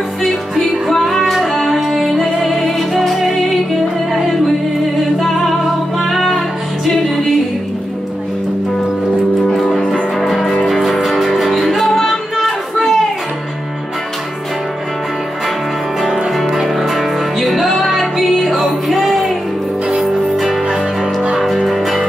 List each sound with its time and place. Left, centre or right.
0.2 s music: centre
5.3 s music: centre
9.6 s music: centre
12.4 s music: centre
16.3 s music: centre